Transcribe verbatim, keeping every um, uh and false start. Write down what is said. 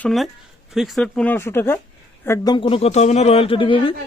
নাই, fix rate পনেরোশো টাকা, একদম কোনো কথা হবে না। Royal teddy baby.